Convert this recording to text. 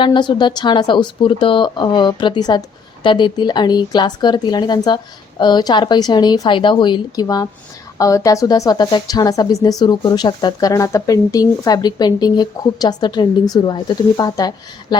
सुद्धा छान असा उत्स्फूर्त प्रतिसाद त्या देतील आणि क्लास करतील आणि त्यांचा चार पैशाने फायदा होईल किंवा त्यासुद्धा स्वतःचा एक छान असा बिझनेस सुरू करू शकतात. कारण आता painting, fabric painting हे खूप जास्त ट्रेंडिंग सुरू आहे. तर तुम्ही पाहताय.